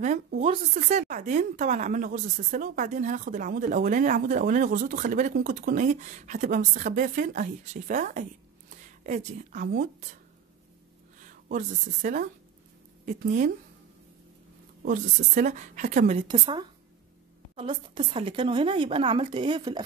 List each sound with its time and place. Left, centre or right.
0.0 s speech: right
11.2 s speech: right
14.8 s speech: right